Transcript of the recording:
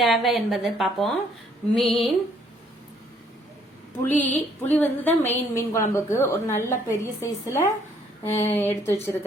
தேவை என்பதை பார்ப்போம். மீன், புளி வந்து தான் மெயின் மீன் குழம்புக்கு. ஒரு நல்ல பெரிய சைஸில் எடுத்து வச்சிருக்கிறேன்.